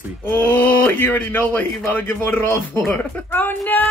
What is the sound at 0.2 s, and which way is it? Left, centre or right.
A man's voice, centre.